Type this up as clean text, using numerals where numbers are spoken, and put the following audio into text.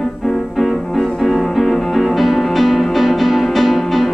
(no speech)